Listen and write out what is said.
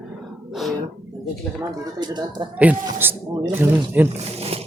Ayun, nandiyan sila sa dito tayo dadaan, tara. Ayun. Oh, yun. Ayun, ayun.